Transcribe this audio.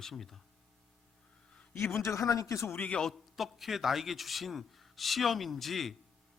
것입니다. 이 문제가 하나님께서 우리에게 어떻게 나에게 주신 시험인지.